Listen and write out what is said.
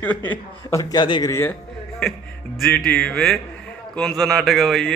और क्या देख रही है? जी टीवी पे कौन सा नाटक है भाई ये?